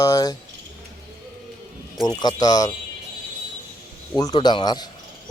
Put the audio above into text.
কলকাতার উল্টোডাঙার।